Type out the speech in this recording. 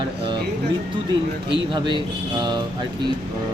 মৃত্যুদিন এইভাবে আর কি।